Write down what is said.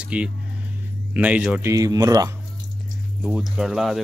की नई झोटी मुर्रा दूध करला।